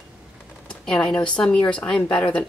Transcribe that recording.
And I know some years I am better than